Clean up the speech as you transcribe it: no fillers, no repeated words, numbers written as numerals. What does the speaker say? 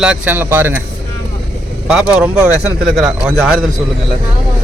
Lock சேனலை பாருங்க. பாப்பா ரொம்ப व्यசனத்தில் இருக்கிறா, கொஞ்சம் ஆறுதல் சொல்லுங்க எல்லாரும்.